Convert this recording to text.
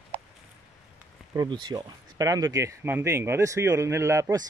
Produzione, sperando che mantengono. Adesso io nella prossima